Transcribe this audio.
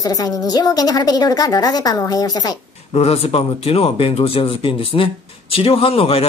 する際に二重盲検でハロペリドールかロラゼパムを併用した際。ロラゼパムっていうのはベンゾジアゼピンですね。治療反応が得ら